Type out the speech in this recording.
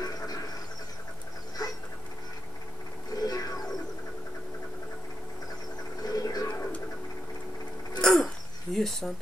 Yes, son.